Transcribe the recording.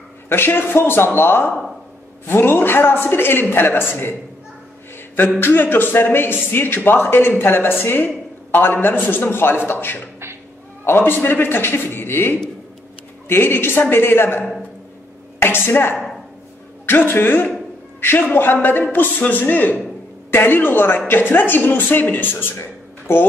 Və Şeyx Fovzanla vurur hər hansı bir elm tələbəsini və güya göstərmək istəyir ki, bax, elm tələbəsi alimlərin sözünə müxalif danışır. Amma biz belə bir təklif edirik. Deyirik ki, sən belə eləmə. Əksinə, götür Şeyx Muhammədin bu sözünü dəlil olaraq gətirən İbn Useyminin sözünü. Qoy.